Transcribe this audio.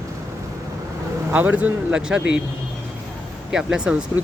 आवर्जून लक्षात येईल की आपल्या संस्कृती.